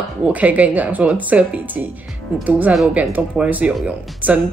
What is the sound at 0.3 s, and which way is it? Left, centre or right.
Speech, right.